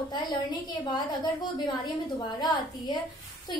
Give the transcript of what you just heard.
होता है, लड़ने के बाद अगर वो बीमारी हमें दोबारा आती है तो।